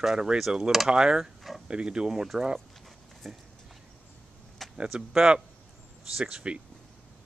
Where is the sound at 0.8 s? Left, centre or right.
Centre.